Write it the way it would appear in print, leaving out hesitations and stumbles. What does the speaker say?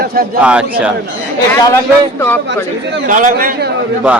আচ্ছা। Top quality. বাহ।